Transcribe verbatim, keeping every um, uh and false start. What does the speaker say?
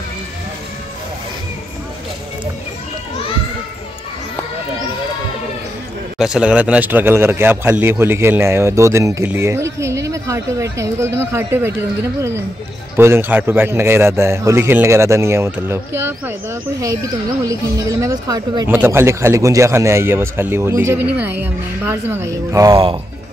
कैसा लग रहा है इतना स्ट्रगल करके आप खाली होली खेलने आए हो दो दिन के लिए? होली खेलने नहीं, मैं खाट पे बैठने आई हूँ। कल तो मैं खाट पे बैठी रहूंगी ना पूरे दिन। पूरे दिन खाट पे बैठने का इरादा है, होली खेलने का इरादा नहीं है मतलब। क्या फायदा, कोई है भी तो नहीं ना होली खेलने के लिए। मैं बस खाट पे बैठने मतलब खाली खाली गुंजिया खाने आई है बस, खाली होली। गुंजिया भी नहीं बनाई हमने, बाहर से मंगाई है वो। हाँ।